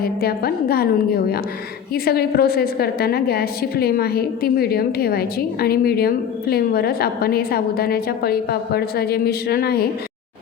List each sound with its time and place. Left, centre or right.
0.0 s a woman's voice: left